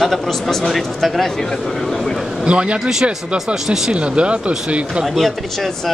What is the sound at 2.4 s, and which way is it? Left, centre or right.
Speech, right.